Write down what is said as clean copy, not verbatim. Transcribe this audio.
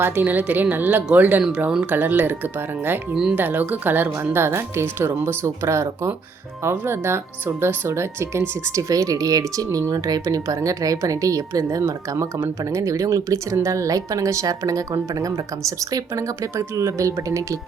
பார்த்தீங்கன்னாலே தெரியும், நல்லா கோல்டன் ப்ரௌன் கலரில் இருக்குது பாருங்கள். இந்த அளவுக்கு கலர் வந்தால் தான் டேஸ்ட்டு ரொம்ப சூப்பராக இருக்கும். அவ்வளோதான், சுட சுட சிக்கன் 65 ரெடி ஆகிடுச்சு. நீங்களும் ட்ரை பண்ணி பாருங்கள். ட்ரை பண்ணிவிட்டு எப்படி இருந்தாலும் மறக்காமல் கமெண்ட் பண்ணுங்கள். இந்த வீடியோ உங்களுக்கு பிடிச்சிருந்தால் லைக் பண்ணுங்கள், ஷேர் பண்ணுங்கள், கமெண்ட் பண்ணுங்கள், மறக்காமல் சப்ஸ்கிரைப் பண்ணுங்கள். அப்படியே பக்கத்தில் உள்ள பெல் பட்டனை கிளிக்.